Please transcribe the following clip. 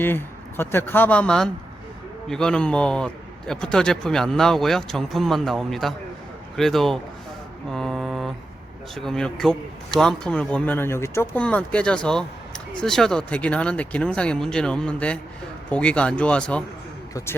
이 겉에 카바만 이거는 뭐 애프터 제품이 안 나오고요. 정품만 나옵니다. 그래도 지금 이렇게 교환품을 보면은 여기 조금만 깨져서 쓰셔도 되긴 하는데 기능상의 문제는 없는데 보기가 안 좋아서 교체.